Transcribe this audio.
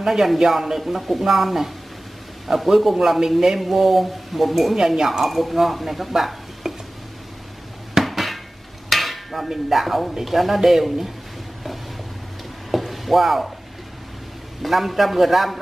Nó giòn giòn được, nó cũng ngon này. Ở cuối cùng là mình nêm vô một muỗng nhỏ nhỏ bột ngọt này các bạn. Và mình đảo để cho nó đều nhé. Wow, 500 g.